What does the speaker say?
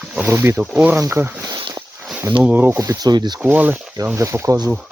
Обробіток оранка. Минулого року під сою дискували, я вам вже показував.